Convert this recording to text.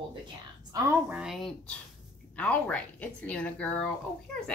The cats. All right. All right. It's Luna Girl. Oh, here's